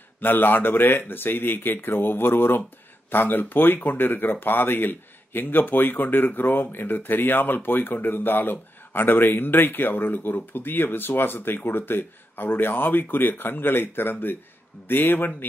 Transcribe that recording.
நல்ல ஆண்டவரே, இந்த செய்தியை கேட்கிற ஒவ்வொருவரும் தாங்கள் போய்க் கொண்டிருக்கிற பாதையில் எங்க போய்க் கொண்டிருக்கிறோம் என்று தெரியாமல் போய்க் கொண்டிருந்தாலும் ஆண்டவரே, இன்றைக்கு அவர்களுக்கு ஒரு புதிய விசுவாசத்தை கொடுத்து அவருடைய ஆவிக்குரிய கண்களை திறந்து தேவன்.